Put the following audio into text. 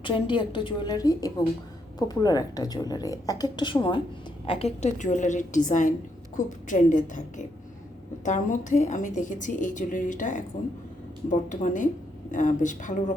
Trendy একটা jewellery এবং popular একটা জুয়েলারি। এক একটা সময় এক একটা জুয়েলারির ডিজাইন খুব ট্রেন্ডে থাকে। তার মধ্যে আমি দেখেছি এই জুয়েলারিটা এখন বর্তমানে বেশ ভালো।